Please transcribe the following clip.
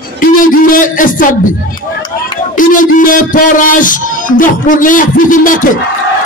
Inauguré stade bi, inauguré forage ndox mu neex fii ci Mbacké.